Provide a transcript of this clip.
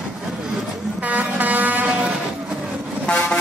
(no speech)